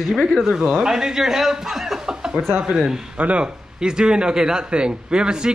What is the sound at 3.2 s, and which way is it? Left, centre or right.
Speech, right.